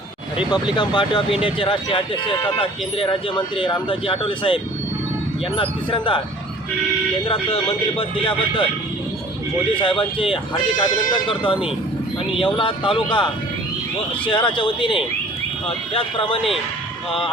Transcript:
Republican party of इंडियाचे राष्ट्रीय अध्यक्ष तथा केंद्रीय राज्यमंत्री रामदासजी आठवले साहेब यांना तिसऱ्यांदा केंद्रात मंत्रिपद दिल्याबद्दल मोदी साहेबांचे हार्दिक अभिनंदन करतो आम्ही आणि येवला तालुका व शहराच्या वतीने त्याचप्रमाणे.